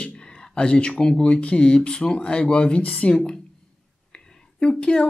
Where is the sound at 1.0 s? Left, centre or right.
Centre.